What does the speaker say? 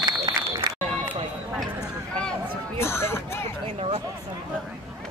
It's like, put your hands you get between the rocks and the.